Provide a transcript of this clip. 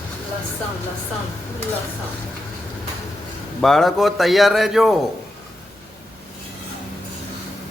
લસણ, લસણ, ફૂલ લસણ. બાળકો, તૈયાર રહેજો.